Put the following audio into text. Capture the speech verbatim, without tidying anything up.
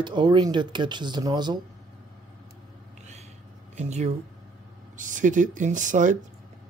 O-ring that catches the nozzle, and you sit it inside.